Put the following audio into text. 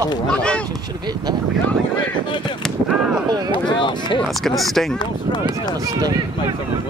Oh, I should have hit that. Oh, nice hit. That's going to sting. That's going to sting.